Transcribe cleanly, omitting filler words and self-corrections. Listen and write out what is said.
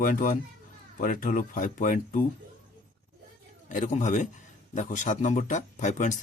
1, পরেরটা হলো 5.2, এরকমভাবে দেখো 7 নম্বরটা 5.